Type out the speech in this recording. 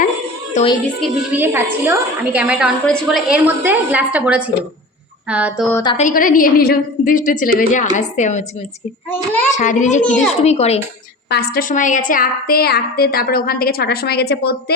তো এই বিস্কিট ভিজে ভিজে খাচ্ছিল, আমি ক্যামেরাটা অন করেছি বলে এর মধ্যে গ্লাসটা ভরা ছিল, তো তাড়াতাড়ি করে নিয়ে নিল। দুষ্টু ছেলে যে হাসছে মুচকি মুচকি। সারাদিনে যে কি দুষ্টুমি করে। 5টার সময় গেছে আঁকতে আঁকতে, তারপরে ওখান থেকে 6টার সময় গেছে পড়তে।